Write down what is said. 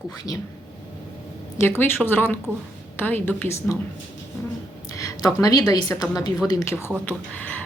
Кухні. Як вийшов зранку, та й допізно. Так, навідаєшся там на півгодинки в хату.